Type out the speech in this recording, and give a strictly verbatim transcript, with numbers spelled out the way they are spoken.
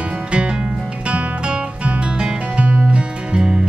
(no speech)